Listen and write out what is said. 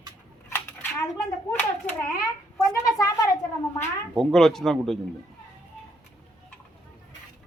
நான் அதுக்குள்ள இந்த கூட்டை வச்சிடுறேன். கொஞ்சமா சாம்பார் வச்சிடுறேன் மாமா. பொங்கல் வச்சு தான் கூட்டு வைக்க முடியும்.